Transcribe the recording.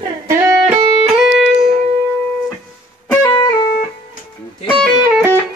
(no speech)